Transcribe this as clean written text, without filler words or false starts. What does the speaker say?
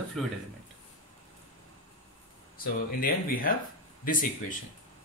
Fluid element. So in the end we have this equation.